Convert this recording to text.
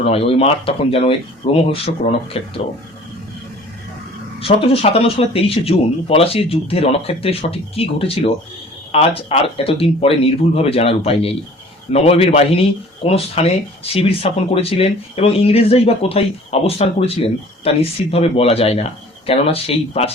নয়, ওই মাঠ তখন যেন এক রোমহর্ষক রণক্ষেত্র। 1757 সালের 23শে জুন পলাশির যুদ্ধের রণক্ষেত্রে সঠিক কী ঘটেছিল আজ আর এতদিন পরে নির্ভুলভাবে জানার উপায় নেই। নবাবের বাহিনী কোন স্থানে শিবির স্থাপন করেছিলেন এবং ইংরেজরাই বা কোথায় অবস্থান করেছিলেন তা নিশ্চিতভাবে বলা যায় না, কেননা সেই